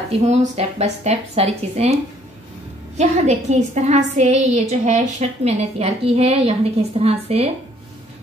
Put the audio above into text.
हूँ step by step सारी चीज़ें। यहाँ देखें इस तरह से ये जो है शर्ट मैंने तैयार की है। यहाँ देखें इस तरह से।